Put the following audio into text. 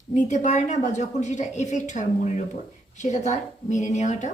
নিতে পারে না বা যখন সেটা এফেক্ট হয় মনের ওপর, সেটা তার মেনে নেওয়াটা।